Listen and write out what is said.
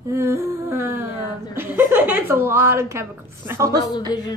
Yeah, it's a lot of chemical smells. Smell-o-vision.